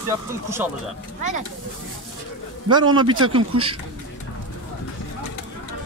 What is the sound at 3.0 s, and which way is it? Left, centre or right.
Speech, centre.